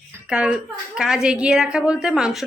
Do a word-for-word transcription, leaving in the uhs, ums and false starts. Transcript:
কাল কাজ এগিয়ে রাখা বলতে মাংস।